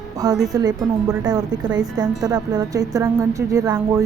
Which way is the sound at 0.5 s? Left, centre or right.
Centre.